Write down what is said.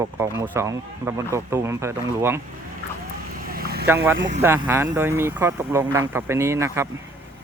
กกอกหมู่2ตำบลกกตูมอำเภอดงหลวง จังหวัดมุกดาหารโดยมีข้อตกลงดังต่อไปนี้นะครับ